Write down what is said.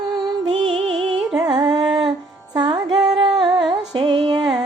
ಗಂಭೀರ ಸಾಗರಾಶಯ.